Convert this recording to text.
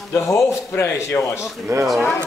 De hoofdprijs, jongens. Nou.